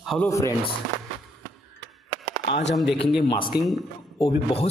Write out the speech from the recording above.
Hello friends, आज हम देखेंगे मास्किंग, वो भी बहुत।